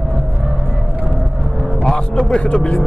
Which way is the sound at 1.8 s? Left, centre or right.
Centre.